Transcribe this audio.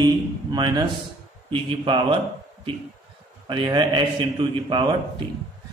Minus ई की power t और यह है x into ई की पावर t।